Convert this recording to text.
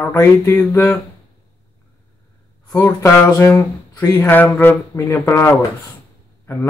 Rated 4300 mAh and.